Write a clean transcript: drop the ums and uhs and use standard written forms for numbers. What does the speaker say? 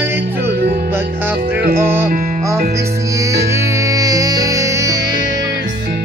To look back after all of these years.